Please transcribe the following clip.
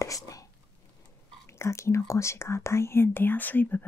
ですね。磨き残しが大変出やすい部分。